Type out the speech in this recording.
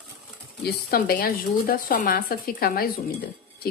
Isso também ajuda a sua massa a ficar mais úmida.